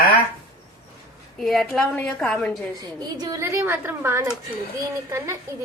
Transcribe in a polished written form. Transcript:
ఎట్లా ఉన్నాయో కామెంట్ చేసేయండి. ఈ జ్యువెలరీ మాత్రం బాగా నచ్చింది, దీనికన్నా ఇది.